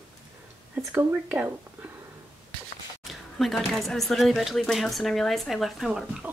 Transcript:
Let's go work out. Oh my god, guys, I was literally about to leave my house and I realized I left my water bottle.